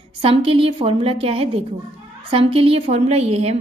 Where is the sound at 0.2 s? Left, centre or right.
Right.